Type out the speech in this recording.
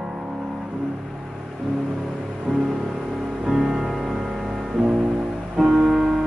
(no speech)